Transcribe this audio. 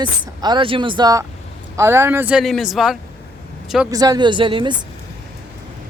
Aracımızda alarm özelliğimiz var. Çok güzel bir özelliğimiz.